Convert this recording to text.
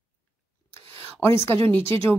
और इसका जो नीचे जो